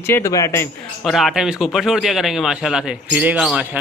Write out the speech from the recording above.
नीचे दोपहर टाइम और रात टाइम इसको ऊपर छोड़ दिया करेंगे माशाल्लाह से, फिरेगा माशाल्लाह।